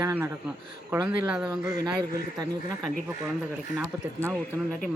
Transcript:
நடக்கும். குழந்தை இல்லாதவங்க விநாயகர் கோயிலுக்கு தண்ணி ஊற்றினா கண்டிப்பாக குழந்தை கிடைக்கும். 48 நாள் ஊற்றணும், இல்லாட்டி.